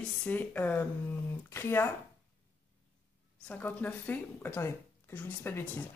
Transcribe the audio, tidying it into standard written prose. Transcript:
C'est Créa 59 Fée. Attendez, que je vous dise pas de bêtises.